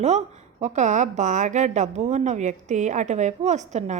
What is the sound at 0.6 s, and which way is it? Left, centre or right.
A woman's voice, right.